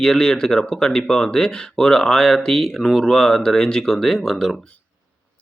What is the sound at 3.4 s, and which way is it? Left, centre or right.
Speech, centre.